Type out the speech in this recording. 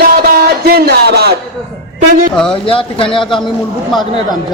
जिंदाबाद जिंदाबाद. या ठिकाणी आज आम्ही मूलभूत मागण्या आहेत आमच्या.